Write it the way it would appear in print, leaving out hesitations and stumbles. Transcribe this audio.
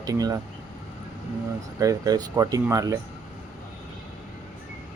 स्क्वॉटिंगला सकाळी सकाळी स्क्वॉटिंग मारले.